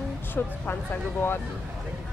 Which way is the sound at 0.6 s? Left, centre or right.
Left.